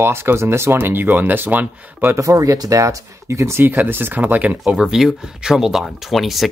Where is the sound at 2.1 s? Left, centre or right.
Right.